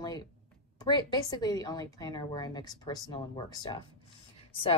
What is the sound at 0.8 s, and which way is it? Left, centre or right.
A woman's voice, centre.